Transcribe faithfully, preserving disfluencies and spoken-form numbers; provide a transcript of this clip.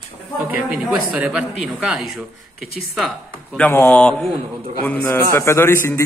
Ok, quindi questo repartino Kaiju che ci sta. Abbiamo Uno contro un Peppe Torrisi.